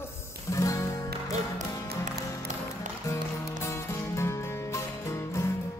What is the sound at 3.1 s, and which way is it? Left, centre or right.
Music, left.